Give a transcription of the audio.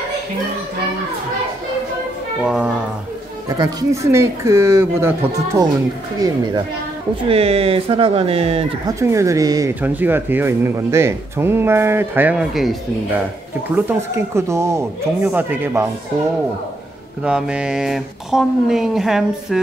와, 약간 king snake보다 더 두터운 크기입니다. 호주에 살아가는 파충류들이 전시가 되어 있는 건데 정말 다양하게 있습니다. Blue tongue skink도 종류가 되게 많고, 그 다음에 Cunningham's.